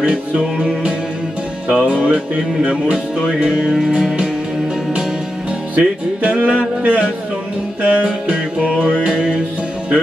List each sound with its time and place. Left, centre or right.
0.0 s music: right
1.8 s music: right
2.9 s music: centre
5.8 s music: right